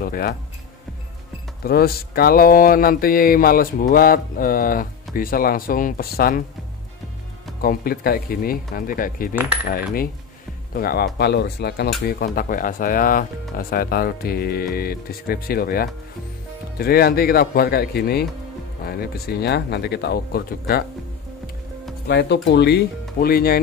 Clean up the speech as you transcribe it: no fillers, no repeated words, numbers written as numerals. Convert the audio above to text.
lur ya. Terus kalau nanti males buat, bisa langsung pesan komplit kayak gini, nanti kayak gini. Nah ini itu nggak apa-apa lur, silahkan hubungi kontak WA saya, saya taruh di deskripsi lur ya. Jadi nanti kita buat kayak gini. Nah ini besinya nanti kita ukur juga. Setelah itu pulinya.